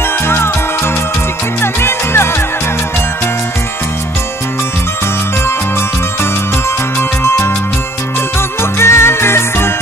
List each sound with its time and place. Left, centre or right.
1.6 s music: left
7.0 s music: left